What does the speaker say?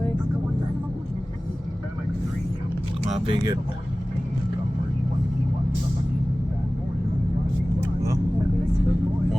Grabe gyud. No?